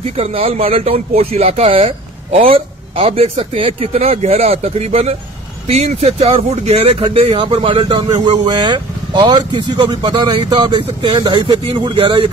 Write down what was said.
कि Karnal model town पोश इलाका है और आप देख सकते हैं कितना गहरा, तकरीबन 3 से 4 फुट गहरे खड्डे यहाँ पर मॉडल टाउन में हुए हुए हैं और किसी को भी पता नहीं था। आप देख सकते हैं 2.5 से 3 फुट गहरा ये।